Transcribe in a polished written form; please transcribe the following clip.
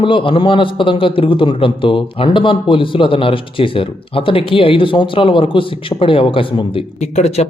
అనుమానాస్పదంగా తిరుగుతుండటంతో అండమాన్ పోలీసులు అతన్ని అరెస్టు చేశారు. అతనికి 5 సంవత్సరాల వరకు శిక్ష పడే అవకాశం ఉంది. ఇక్కడ.